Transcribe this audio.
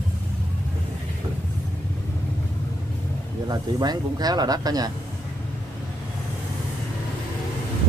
Vậy là chị bán cũng khá là đắt cả nhà.